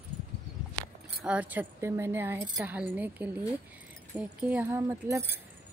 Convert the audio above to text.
और छत पे मैंने आए टहलने के लिए कि यहाँ मतलब।